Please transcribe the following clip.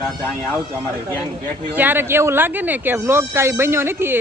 ક્યારેક એવું લાગે ને કે વ્લોગ કાંઈ બન્યો નથી.